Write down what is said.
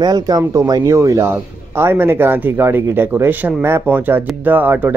Welcome to my new vlog. आज मैंने करानी थी गाड़ी की डेकोरेशन। मैं पहुंचा जिद्दा ऑटो।